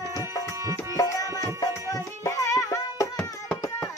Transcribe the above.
पियावा से पहिले हमार।